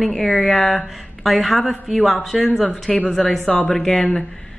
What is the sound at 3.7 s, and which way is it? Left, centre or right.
Speech, centre.